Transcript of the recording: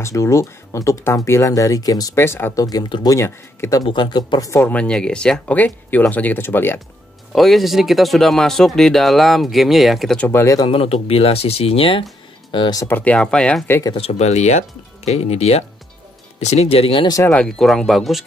Dulu untuk tampilan dari game Space atau game turbonya. Kita bukan ke performanya guys ya. Oke, yuk langsung aja kita coba lihat. Oke guys, di sini kita sudah masuk di dalam gamenya ya. Kita coba lihat teman-teman untuk bila sisinya seperti apa ya. Oke, kita coba lihat. Oke, ini dia. Di sini jaringannya saya lagi kurang bagus.